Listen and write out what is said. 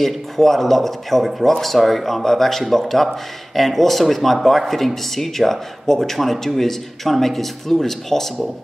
It quite a lot with the pelvic rock, so I've actually locked up. And also with my bike fitting procedure, what we're trying to do is trying to make it as fluid as possible.